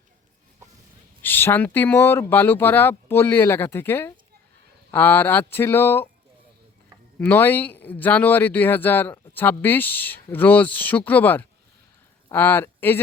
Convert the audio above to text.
শান্তিমোড় বালুপাড়া পল্লী এলাকা থেকে। আর আজ ছিল 9 জানুয়ারি 2026 রোজ শুক্রবার। আর এই যে।